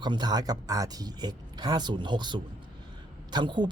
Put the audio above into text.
คำท้ากับ RTX 5060 ทั้งคู่